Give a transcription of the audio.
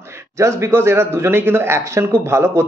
Just because এরা দুজনেই কিন্তু অ্যাকশন খুব ভালো করতে।